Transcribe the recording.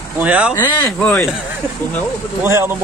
R$1? É, foi. R$1 no.